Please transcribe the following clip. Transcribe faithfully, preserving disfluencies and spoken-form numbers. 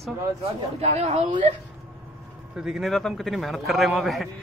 तो दिख नहीं रहा था हम कितनी मेहनत कर रहे हैं वहाँ पे।